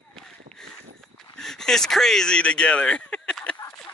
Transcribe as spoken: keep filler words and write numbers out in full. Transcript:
It's crazy together.